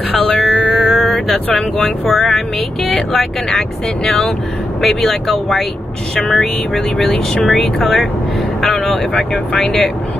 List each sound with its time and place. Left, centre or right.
0.4 s speech: centre
8.7 s speech: left